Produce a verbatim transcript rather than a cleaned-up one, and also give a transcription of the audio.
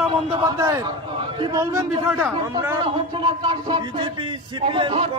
বন্দ্যোপাধ্যায়ের, কি বলবেন বিষয়টা? আমরা বিজেপি, সিপিএম।